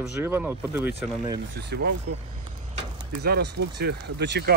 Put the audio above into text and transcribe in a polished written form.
Вживана, от подивіться на неї, на цю сівалку. І зараз хлопці дочекали.